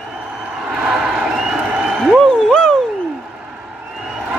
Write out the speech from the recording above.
Woo, woo!